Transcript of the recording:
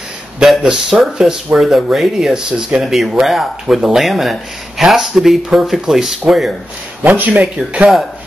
That the surface where the radius is going to be wrapped with the laminate has to be perfectly square. Once you make your cut,